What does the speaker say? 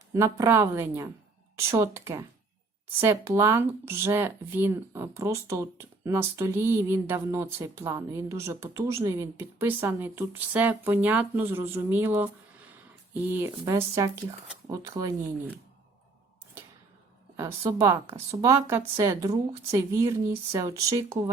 Направлення чітке. Це план, вже він просто от на столі, він давно, цей план. Він дуже потужний, він підписаний. Тут все понятно, зрозуміло і без всяких отклонень. Собака. Собака — це друг, це вірність, це очікування.